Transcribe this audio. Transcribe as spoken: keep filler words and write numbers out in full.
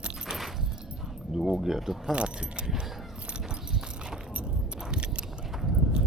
Długie to patyk jest.